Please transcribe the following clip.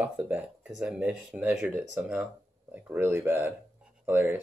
Off the bat because I mismeasured it somehow, like really bad. Hilarious.